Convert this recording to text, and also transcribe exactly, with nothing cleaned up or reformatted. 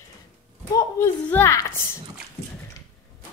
What was that?